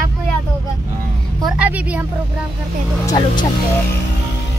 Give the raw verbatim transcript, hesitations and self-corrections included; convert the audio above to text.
आपको याद होगा। हाँ। और अभी भी हम प्रोग्राम करते हैं, तो चलो चलते हैं।